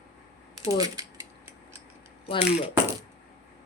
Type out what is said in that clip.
Four, one more.